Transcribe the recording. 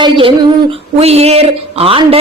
என் உயிர் ஆண்ட.